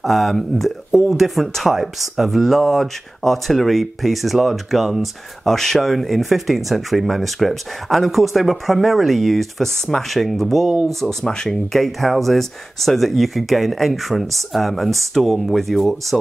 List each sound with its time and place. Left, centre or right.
0.0 s speech: centre